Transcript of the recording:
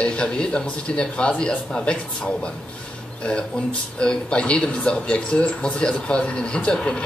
LKW, dann muss ich den ja quasi erstmal wegzaubern. Und bei jedem dieser Objekte muss ich also quasi den Hintergrund